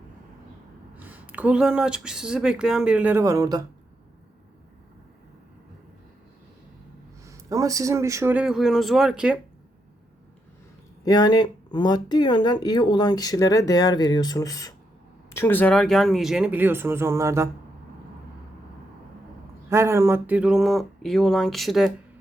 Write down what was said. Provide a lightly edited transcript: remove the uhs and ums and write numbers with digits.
Kollarını açmış sizi bekleyen birileri var orada. Ama sizin bir şöyle bir huyunuz var ki, yani maddi yönden iyi olan kişilere değer veriyorsunuz. Çünkü zarar gelmeyeceğini biliyorsunuz onlardan. Her hani maddi durumu iyi olan kişi de